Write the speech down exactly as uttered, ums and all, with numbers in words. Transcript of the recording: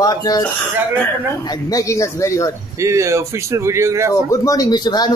Partners Photographer now? And making us very hot. He's the official videographer. So good morning, Mister Bhanu.